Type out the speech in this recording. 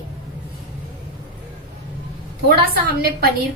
थोड़ा सा हमने पनीर